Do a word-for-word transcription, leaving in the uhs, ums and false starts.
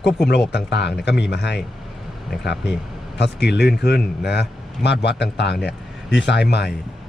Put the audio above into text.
ควบคุมระบบต่างๆเนี่ยก็มีมาให้ นะครับนี่ touch screen ลื่นขึ้นนะมาตรวัดต่างๆเนี่ยดีไซน์ใหม่